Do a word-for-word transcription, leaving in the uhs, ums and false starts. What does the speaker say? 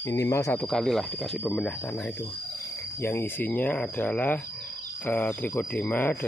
Minimal satu kali lah dikasih pembenah tanah itu, yang isinya adalah eh, trichoderma.